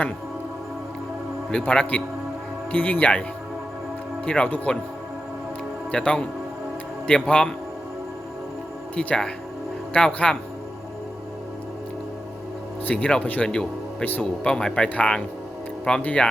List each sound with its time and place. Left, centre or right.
1.5 s speech: centre
4.3 s speech: centre
5.9 s speech: centre
9.0 s speech: centre
12.8 s speech: centre
14.5 s speech: centre